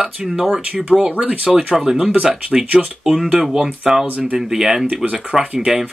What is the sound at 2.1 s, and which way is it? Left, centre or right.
Speech, right.